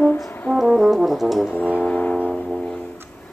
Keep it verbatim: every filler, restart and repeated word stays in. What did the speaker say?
(no speech)